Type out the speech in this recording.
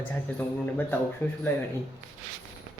છે તો હું તમને બતાવું શું શું લાવ્યો નહીં.